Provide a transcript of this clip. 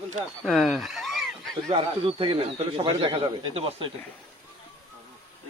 হ্যাঁ। আর একটু দূর থেকে নেন, তাহলে সবাই দেখা যাবে। এই তো বস্তা, এটা।